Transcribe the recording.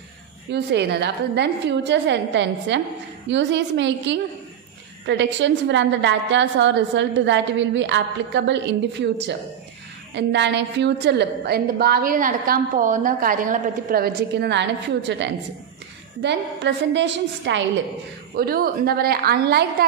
Use ചെയ്യുന്നത്. അപ്പോൾ then future tense use is making predictions from the datas or result that will be applicable in the future. എന്താണ്? ഫ്യൂച്ചറിൽ, എന്ത്, ഭാവിയിൽ നടക്കാൻ പോകുന്ന കാര്യങ്ങളെ പറ്റി പ്രവചിക്കുന്നതാണ് future tense. Then presentation style ഒരു എന്താ പറയുക, അൺലൈക്ക്.